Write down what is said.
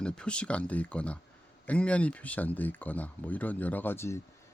표시가 안 돼 있거나 액면이 표시 안 돼 있거나 뭐 이런 여러 가지.